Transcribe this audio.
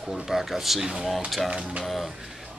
Quarterback I've seen in a long time.